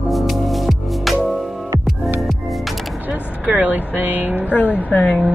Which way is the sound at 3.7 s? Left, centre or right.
Right.